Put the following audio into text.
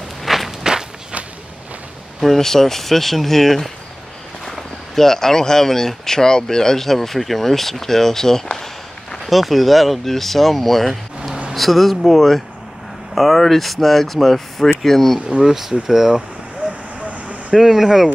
We're gonna start fishing here. I don't have any trout bait. I just have a freaking rooster tail, so hopefully that'll do somewhere. So this boy already snags my freaking rooster tail. He don't even know how to